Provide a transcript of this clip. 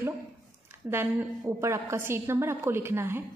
लो। Then ऊपर आपका seat number आपको लिखना है।